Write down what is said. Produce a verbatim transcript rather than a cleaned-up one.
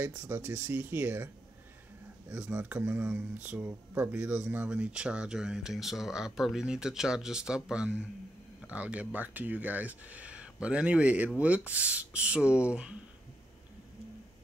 That you see here is not coming on, so probably it doesn't have any charge or anything, so I probably need to charge this up and I'll get back to you guys. But anyway, it works. So.